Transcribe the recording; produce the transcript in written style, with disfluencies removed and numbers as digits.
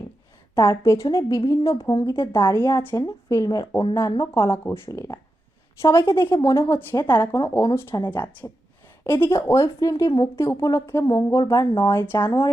তার পেছনে বিভিন্ন ভঙ্গিতে দাঁড়িয়ে আছেন ফিল্মের অন্যান্য কলাকৌশলীরা। সবাইকে দেখে মনে হচ্ছে তারা কোনো অনুষ্ঠানে যাচ্ছে। এদিকে ওয়েব ফিল্মটি মুক্তি উপলক্ষে মঙ্গলবার 9 জানুয়ারি।